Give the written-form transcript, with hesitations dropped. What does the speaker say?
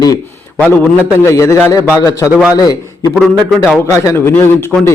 వాళ్ళు ఉన్నతంగా ఎదగాలి, బాగా చదవాలి. ఇప్పుడు ఉన్నటువంటి అవకాశాన్ని వినియోగించుకోండి.